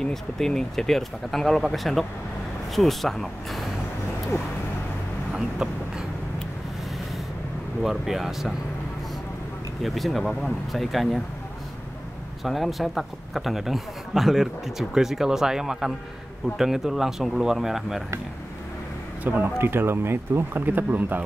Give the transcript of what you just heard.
Ini seperti ini, jadi harus pakai tangan. Kalau pakai sendok susah, no. Mantep, luar biasa. Dihabisin nggak apa-apa kan saya ikannya. Soalnya kan saya takut kadang-kadang alergi juga sih kalau saya makan udang itu langsung keluar merah-merahnya. Coba, Nok, di dalamnya itu kan kita belum tahu.